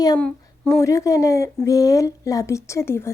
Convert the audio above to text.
മുരുകന് വേൽ ലഭിച്ച ദിവസം.